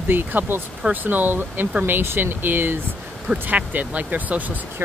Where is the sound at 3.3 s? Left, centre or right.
Right.